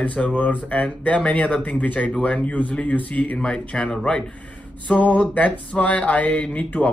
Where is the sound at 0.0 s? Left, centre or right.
Left.